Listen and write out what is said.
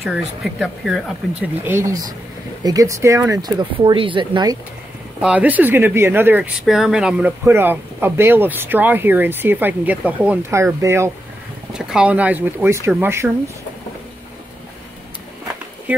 Is picked up here up into the 80s. It gets down into the 40s at night. This is going to be another experiment. I'm going to put a bale of straw here and see if I can get the whole entire bale to colonize with oyster mushrooms. Here.